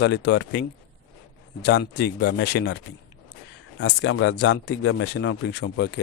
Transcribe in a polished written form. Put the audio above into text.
চালিত ওয়ার্পিং, যান্ত্রিক বা মেশিন ওয়ার্পিং। আজকে আমরা যান্ত্রিক বা মেশিন ওয়ার্পিং সম্পর্কে।